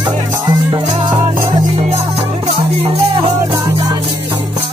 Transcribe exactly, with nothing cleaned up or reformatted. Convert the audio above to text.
Nadiya Nadiya.